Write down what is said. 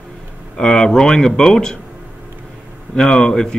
Rowing a boat. Now, if you